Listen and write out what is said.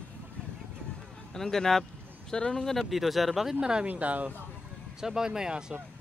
Anong ganap? Sir, anong ganap dito, sir? Bakit maraming tao? Sir, bakit may aso?